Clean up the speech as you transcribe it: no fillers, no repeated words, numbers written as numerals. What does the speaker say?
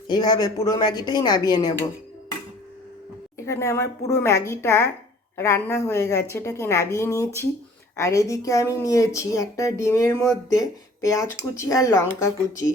এইভাবে পুরো ম্যাগিটাই নাবিয়ে নেব। এখানে আমার পুরো ম্যাগিটা রান্না হয়ে গেছে, এটাকে নাবিয়ে নিয়েছি। আর এদিকে আমি নিয়েছি একটা ডিমের মধ্যে পেঁয়াজ কুচি আর লঙ্কা কুচি।